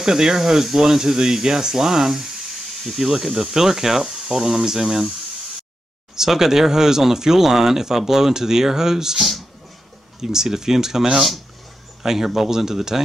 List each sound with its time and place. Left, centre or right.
0.0 s speech: centre
6.1 s speech: centre
10.2 s speech: centre